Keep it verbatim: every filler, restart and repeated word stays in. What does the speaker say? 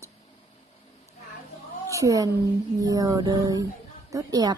Truyền nhiều đời tốt đẹp.